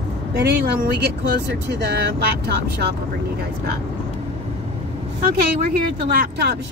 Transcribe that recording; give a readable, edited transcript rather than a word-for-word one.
But anyway, when we get closer to the laptop shop, I'll bring you guys back. Okay, we're here at the laptop shop.